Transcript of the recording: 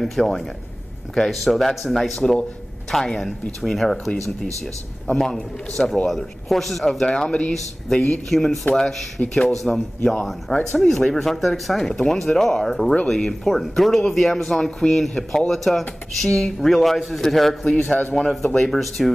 And killing it. Okay, so that's a nice little tie-in between Heracles and Theseus, among several others. Horses of Diomedes, they eat human flesh, he kills them, yawn. All right, some of these labors aren't that exciting, but the ones that are are really important. Girdle of the Amazon queen Hippolyta, she realizes that Heracles has one of the labors to